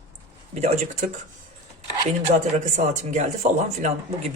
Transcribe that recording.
Bir de acıktık. Benim zaten rakı saatim geldi falan filan bu gibi.